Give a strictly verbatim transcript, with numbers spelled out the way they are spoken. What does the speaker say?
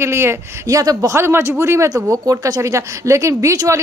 लिए, या तो बहुत मजबूरी में तो वो कोर्ट कचहरी जाए, लेकिन बीच वाली।